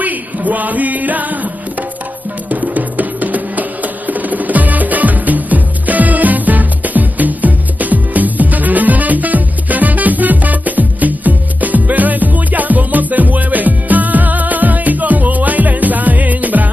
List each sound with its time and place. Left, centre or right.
0.0 s music: right